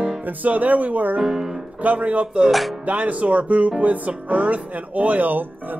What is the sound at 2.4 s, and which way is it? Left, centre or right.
Music, centre.